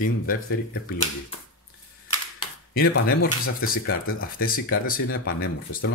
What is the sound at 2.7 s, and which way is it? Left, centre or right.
Speech, left.